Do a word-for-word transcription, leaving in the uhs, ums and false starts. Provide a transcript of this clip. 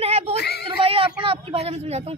है बहुत। चलो भाई आपको ना आपकी भाषा में समझाता हूँ।